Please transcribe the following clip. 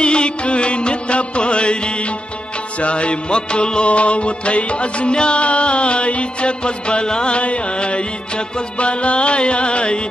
کٕنہِ تپٲری۔ ژےٚ مۄکلووُتھے از نیاے، ژےٚ کۄس بلاے آیی، ژےٚ کۄس بلاے آیی۔